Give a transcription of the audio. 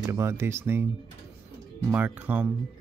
About this name, Markham.